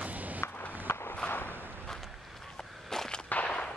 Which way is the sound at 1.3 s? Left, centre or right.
Left.